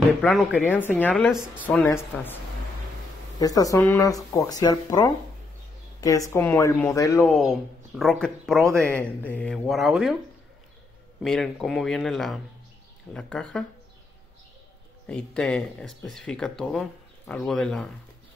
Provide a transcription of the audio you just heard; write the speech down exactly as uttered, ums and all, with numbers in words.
De plano quería enseñarles son estas. Estas son unas Coaxial Pro, que es como el modelo Rocket Pro de, de War Audio. Miren cómo viene la, la caja. Ahí te especifica todo, algo de la